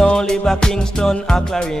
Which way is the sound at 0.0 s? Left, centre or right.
Centre.